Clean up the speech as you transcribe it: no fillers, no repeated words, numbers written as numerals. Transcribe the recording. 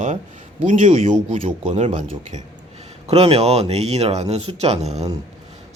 문제의 요구 조건을 만족해. 그러면 A라는 숫자는